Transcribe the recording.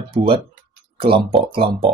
Buat kelompok-kelompok.